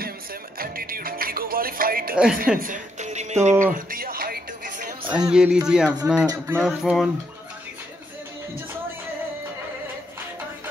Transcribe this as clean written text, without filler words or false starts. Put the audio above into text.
तो ये लीजिए अपना अपना फ़ोन।